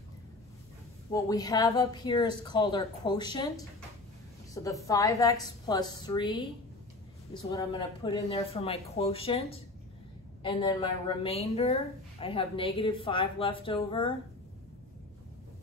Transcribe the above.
What we have up here is called our quotient. So the 5x plus 3 is what I'm going to put in there for my quotient. And then my remainder, I have negative 5 left over.